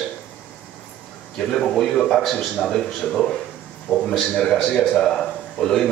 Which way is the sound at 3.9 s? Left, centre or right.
Right.